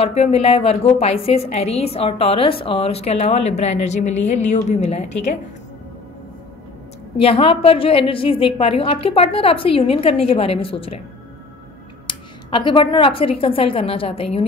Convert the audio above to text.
Scorpio मिला है, वर्गो, Pisces, Aries और टॉरस, और उसके अलावा लिब्रा एनर्जी मिली है, लियो भी मिला है, ठीक है। यहाँ पर जो एनर्जीज देख पा रही हूँ, आपके पार्टनर आपसे यूनियन करने के बारे में सोच रहे हैं, आपके पार्टनर आपसे रिकंसाइल करना चाहते हैं।